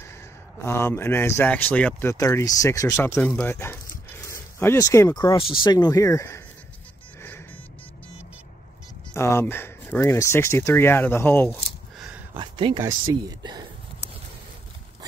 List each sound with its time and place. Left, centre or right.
0.6 s speech: centre
7.2 s music: centre
9.1 s speech: centre
12.4 s speech: centre